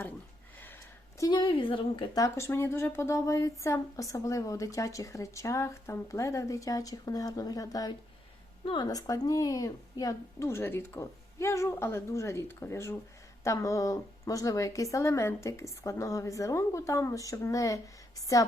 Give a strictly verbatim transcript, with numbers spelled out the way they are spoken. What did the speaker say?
Гарні. Тіньові візерунки також мені дуже подобаються, особливо в дитячих речах, там пледах дитячих вони гарно виглядають. Ну, а на складні я дуже рідко в'яжу, але дуже рідко в'яжу. Там, можливо, якийсь елементик складного візерунку, там, щоб не вся